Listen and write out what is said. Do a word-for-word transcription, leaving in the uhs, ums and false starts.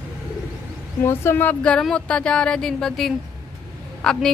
मौसम अब गर्म होता जा रहा है दिन ब दिन। अपनी।